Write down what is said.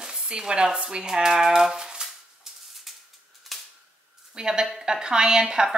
Let's see what else we have. We have the cayenne pepper.